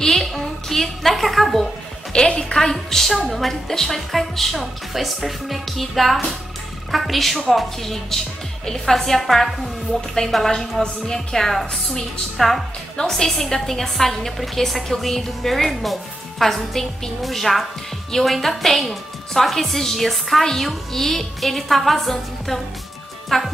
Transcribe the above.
E um que, não é que acabou, ele caiu no chão, meu marido deixou ele cair no chão, que foi esse perfume aqui da Capricho Rock, gente. Ele fazia par com um outro da embalagem rosinha, que é a Sweet, tá? Não sei se ainda tem essa linha, porque esse aqui eu ganhei do meu irmão faz um tempinho já, e eu ainda tenho. Só que esses dias caiu e ele tá vazando, então tá com